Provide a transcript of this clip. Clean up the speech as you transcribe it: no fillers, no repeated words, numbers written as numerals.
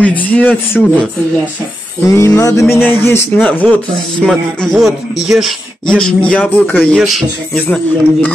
Уйди отсюда. Не надо меня есть. На, вот, смотри, вот, ешь, ешь яблоко, ешь, не знаю.